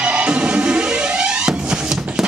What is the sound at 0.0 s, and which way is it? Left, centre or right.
Music, centre.